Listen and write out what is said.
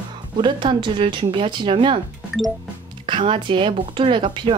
우레탄 줄을 준비하시려면 강아지의 목둘레가 필요합니다.